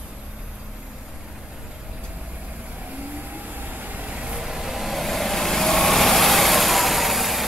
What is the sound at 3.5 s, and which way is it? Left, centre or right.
Vehicle, right.